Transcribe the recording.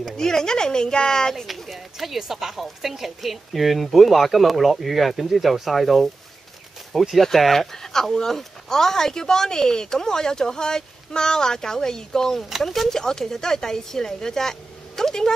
2010年嘅 10年嘅7月18號星期天。原本話今日會落雨嘅，點知就曬到好似一隻牛咁。我係叫 Bonnie，咁我有做開貓啊狗嘅義工，咁今次我其實都係第二次嚟嘅啫。咁點解？